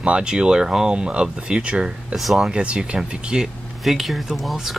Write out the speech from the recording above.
Modular home of the future, as long as you can figure the wall screw.